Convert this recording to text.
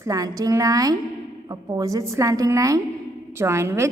Slanting line, opposite slanting line, join with.